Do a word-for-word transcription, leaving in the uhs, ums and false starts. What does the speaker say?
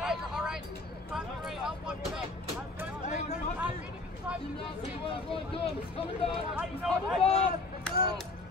All right. He's coming back. He's coming back.